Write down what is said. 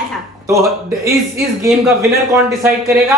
तो इस गेम का विनर कौन डिसाइड करेगा?